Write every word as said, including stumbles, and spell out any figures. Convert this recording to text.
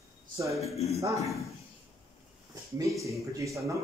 So that meeting produced a number.